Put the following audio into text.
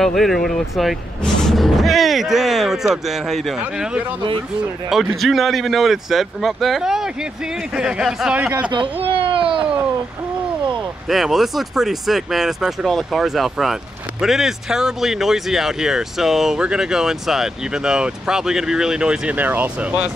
Out later what it looks like. Hey, Dan, what's up, Dan? How you doing? How do you get on the roof? Oh, did you not even know what it said from up there? No, I can't see anything. I just saw you guys go, whoa, cool. Damn, well, this looks pretty sick, man, especially with all the cars out front. But it is terribly noisy out here, so we're going to go inside, even though it's probably going to be really noisy in there also. Plus,